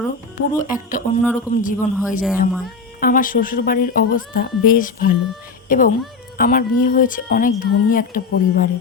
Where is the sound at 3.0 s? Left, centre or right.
Left.